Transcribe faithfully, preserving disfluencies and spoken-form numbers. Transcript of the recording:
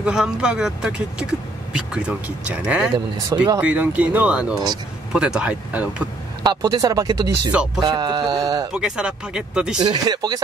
ハンバーグだったら結局びっくりドンキー行っちゃうね。いやでもね、それはびっくりドンキーのあのポテト入っあのポあ、ポテサラバケットディッシュ。そう、ポケあーポケサラパケットディッシュ。ポケサ。